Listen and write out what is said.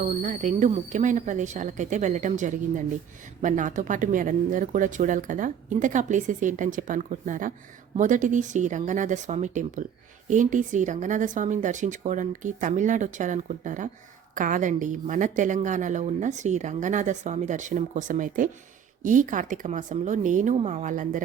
ఉన్న రెండు ముఖ్యమైన ప్రదేశాలకైతే వెళ్ళటం జరిగిందండి. మరి నాతో పాటు మీరందరూ కూడా చూడాలి కదా. ఇంతకా ప్లేసెస్ ఏంటని చెప్పి అనుకుంటున్నారా? మొదటిది శ్రీ రంగనాథ స్వామి టెంపుల్. ఏంటి శ్రీ రంగనాథ స్వామిని దర్శించుకోవడానికి తమిళనాడు వచ్చారనుకుంటున్నారా? కాదండి, మన తెలంగాణలో ఉన్న శ్రీ రంగనాథ స్వామి దర్శనం కోసమైతే ఈ కార్తీక మాసంలో నేను మా వాళ్ళందరం.